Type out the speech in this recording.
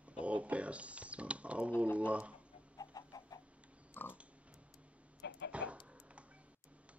OBS avulla.